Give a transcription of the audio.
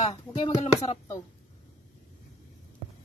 Huwag kayo mag-alala, masarap to.